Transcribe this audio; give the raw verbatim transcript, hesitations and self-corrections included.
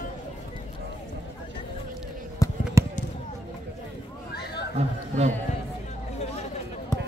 Ah, bravo.